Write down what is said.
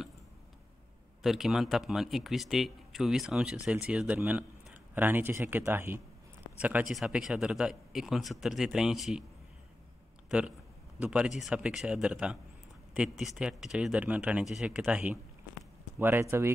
तर किमान तापमान 21 ते 24 अंश सेल्सिअस दरम्यान राहण्याची शक्यता आहे. सकाळची सापेक्ष आर्द्रता 69 ते 83 तर दुपारची सापेक्ष आर्द्रता 33 ते 48 दरम्यान राहण्याची शक्यता आहे. वाऱ्याचा वेग.